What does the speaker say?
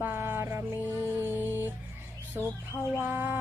บารมี สุภวา